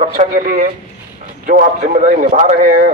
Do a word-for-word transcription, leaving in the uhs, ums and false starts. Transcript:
सुरक्षा के लिए जो आप जिम्मेदारी निभा रहे हैं।